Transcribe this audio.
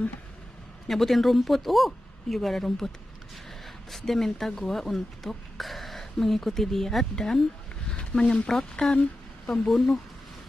Nyabutin rumput. Juga ada rumput. Terus dia minta gue untuk mengikuti dia dan menyemprotkan pembunuh.